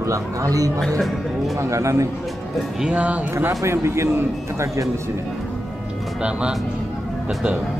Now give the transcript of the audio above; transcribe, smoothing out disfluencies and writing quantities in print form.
Berulang kali, Pak. Oh, langganan nih. Iya. Kenapa yang bikin ketagihan di sini? Pertama, tetap.